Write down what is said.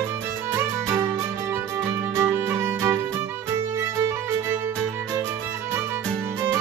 (no speech)